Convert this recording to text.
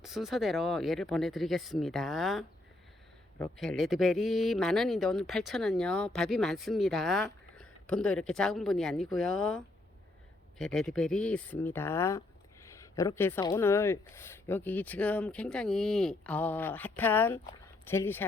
순서대로 얘를 보내드리겠습니다. 이렇게 레드베리 10,000원인데 오늘 8,000원요. 밥이 많습니다. 분도 이렇게 작은 분이 아니고요. 이렇게 레드베리 있습니다. 이렇게 해서 오늘 여기 지금 굉장히 핫한 젤리샤.